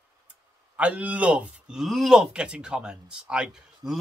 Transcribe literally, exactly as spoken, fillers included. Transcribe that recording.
I love, love getting comments. I